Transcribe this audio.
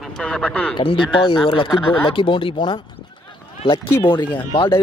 கண்டிப்பாக இது ஒரு லக்கி பவுண்டரி போனால் லக்கி பவுண்டரிங்க. பால்.